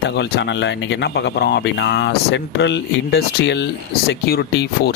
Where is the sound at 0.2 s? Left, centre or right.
Left.